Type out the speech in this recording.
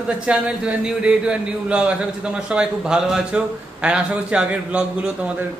The channel, to a new day, to a new vlog. আশা করছি তোমরা সবাই খুব ভালো আছো। আর আশা করছি আগের ব্লগগুলো তোমাদের